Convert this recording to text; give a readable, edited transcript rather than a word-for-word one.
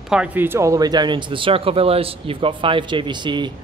Park views all the way down into the Circle Villas. You've got 5 JVC.